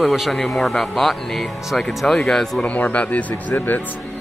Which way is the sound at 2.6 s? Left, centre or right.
Left.